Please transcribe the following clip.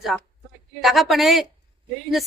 தகப்பனே, இந்த.